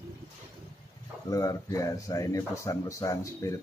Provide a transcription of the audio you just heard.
Luar biasa ini pesan-pesan.